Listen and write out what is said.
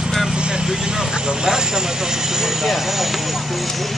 Status of that, do you know? The last time I talked to someone about that, it was.